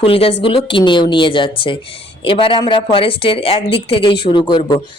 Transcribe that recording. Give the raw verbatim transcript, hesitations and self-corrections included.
ফুল গাছগুলো কিনেও নিয়ে যাচ্ছে। এবার আমরা ফরেস্টের একদিক থেকেই শুরু করব।